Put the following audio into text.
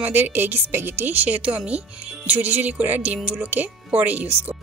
আমাদের egg spaghetti, সেহেতু আমি ঝুরি ঝুরি করে ডিমগুলোকে পরে ইউজ করব।